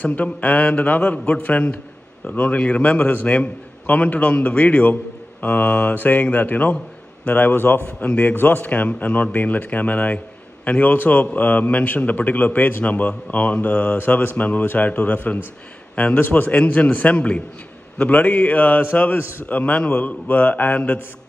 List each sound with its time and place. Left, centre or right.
0.0 s a man's voice: left
7.3 s a man's voice: left
8.1 s a man's voice: left
13.9 s mantra: left
14.3 s a man's voice: left